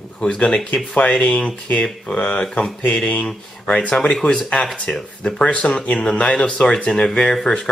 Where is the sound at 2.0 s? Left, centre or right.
Left.